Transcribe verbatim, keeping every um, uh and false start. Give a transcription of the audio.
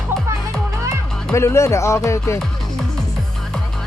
เขาฟังไม่รู้เรื่อง ไม่รู้เรื่องเดี๋ยวโอเคโอเค